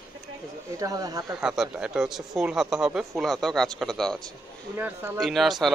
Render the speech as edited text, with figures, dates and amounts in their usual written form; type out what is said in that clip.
এটা হবে হাতাটা, এটা হচ্ছে ফুল হাতা হবে, ফুল হাতাও কাজ করা দেওয়া আছে। ইনার।